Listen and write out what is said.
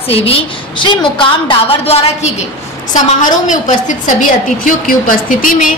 सेवी श्री मुकाम डावर द्वारा की गई। समारोह में उपस्थित सभी अतिथियों की उपस्थिति में।